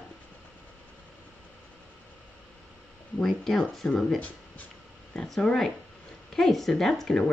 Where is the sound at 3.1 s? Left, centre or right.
Centre.